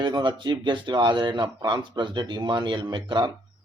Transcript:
అదేవిధంగా చీఫ్ గెస్ట్గా హాజరైన ఫ్రాన్స్ ప్రెసిడెంట్ ఇమాన్యుయల్ మెక్రాన్.